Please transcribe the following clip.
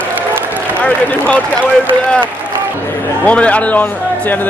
Harrigan did well to get away over there. 1 minute added on to the end of the